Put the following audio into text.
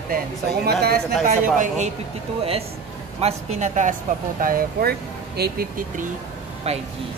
So, kung mataas na tayo kay A52s, mas pinataas pa po tayo for A53 5G.